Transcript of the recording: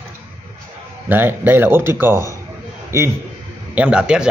Đấy, đây là optical in. Em đã test.